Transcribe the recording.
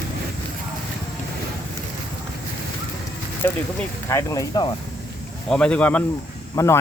แถวนี้เขามีขายตรงไหนอีกเนาะ อ๋อหมายถึงว่ามันน้อย